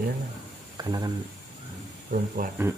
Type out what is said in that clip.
Karena kan perempuan.